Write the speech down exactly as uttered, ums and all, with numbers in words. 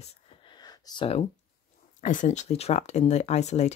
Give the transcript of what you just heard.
So, essentially trapped in the isolated.